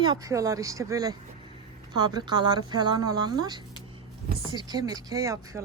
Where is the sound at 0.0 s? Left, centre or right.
Centre.